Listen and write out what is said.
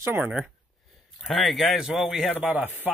Somewhere in there. All right, guys. Well, we had about a